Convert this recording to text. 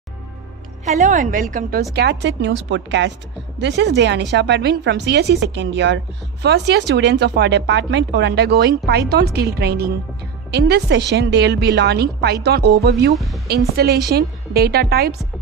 Hello and welcome to SCATSAT News Podcast. This is Anisha Padwin from CSE second year. First year students of our department are undergoing Python skill training. In this session, they will be learning Python overview, installation, data types,